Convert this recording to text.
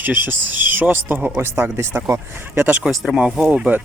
2006-го, ось так, десь тако. Я теж колись тримав голуби.